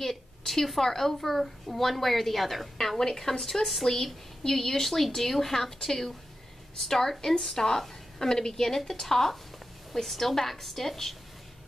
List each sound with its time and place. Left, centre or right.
0.5 s a woman's voice: centre
3.0 s a woman's voice: centre